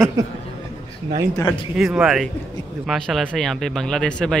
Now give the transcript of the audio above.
9:30। Eid मुबारक। माशाल्लाह से यहाँ पे बांग्लादेश से भाई।